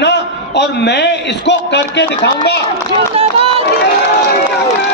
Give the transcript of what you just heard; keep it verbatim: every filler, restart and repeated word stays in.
और मैं इसको करके दिखाऊंगा।